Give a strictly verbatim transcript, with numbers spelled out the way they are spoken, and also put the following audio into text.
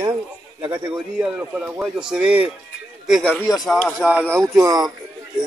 La categoría de los paraguayos se ve desde arriba hacia, hacia la última.